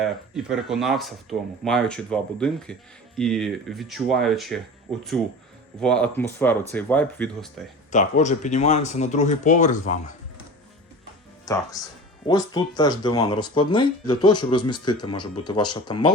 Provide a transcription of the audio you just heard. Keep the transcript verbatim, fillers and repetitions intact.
І переконався в тому, маючи два будинки і відчуваючи оцю ва- атмосферу, цей вайб від гостей. Так, отже, піднімаємося на другий поверх з вами. Так. Ось тут теж диван розкладний для того, щоб розмістити, може бути, ваша там.